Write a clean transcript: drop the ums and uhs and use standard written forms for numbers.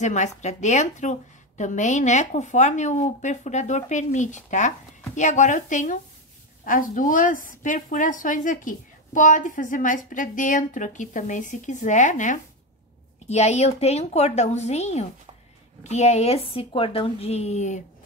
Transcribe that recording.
Mais pra dentro também, né? Conforme o perfurador permite, tá? E agora eu tenho as duas perfurações aqui. Pode fazer mais pra dentro aqui também, se quiser, né? E aí, eu tenho um cordãozinho, que é esse cordão de...